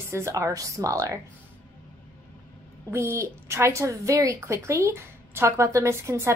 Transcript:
Are smaller. We try to very quickly talk about the misconceptions.